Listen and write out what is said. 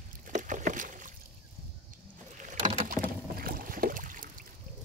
(no speech)